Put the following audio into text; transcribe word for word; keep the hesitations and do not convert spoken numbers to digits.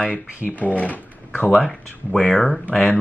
People collect, wear, and